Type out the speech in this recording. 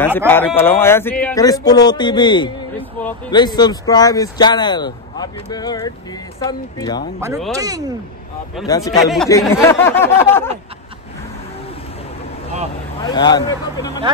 Ayan si Pare Palong. Ayan si Crispulo TV. Please subscribe his channel. Happy birthday, San Yan. Manuching! Yan si Kalbo King. Ayan.